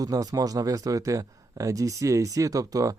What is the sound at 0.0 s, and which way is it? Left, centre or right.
Speech, right.